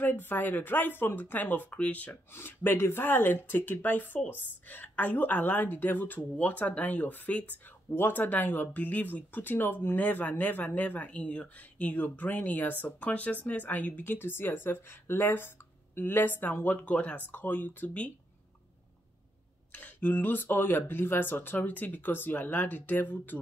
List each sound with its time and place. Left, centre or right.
0.0 s a woman's voice: left
19.7 s a woman's voice: left